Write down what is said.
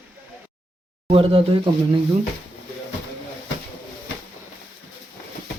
वर जातोय कमराने घेऊन.